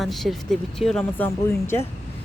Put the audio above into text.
Şerif de bitiyor Ramazan boyunca.